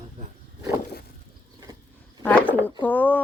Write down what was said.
หลายถือโค